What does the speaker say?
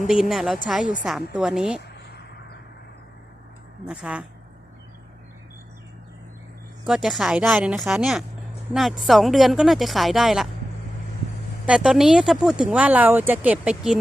ดินน่ะเราใช้อยู่3ตัวนี้ นะคะ ก็จะขายได้เลยนะคะ เนี่ยน่า2 เดือนก็น่าจะขายได้ละ แต่ตอนนี้ถ้าพูดถึงว่าเราจะเก็บไปกิน